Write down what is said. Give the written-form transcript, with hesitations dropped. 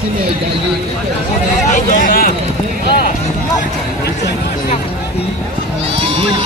Xin mời đại diện các đội sau đây.